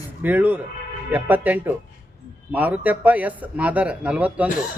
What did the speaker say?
Belur 78, Marutyappa S Madar 41.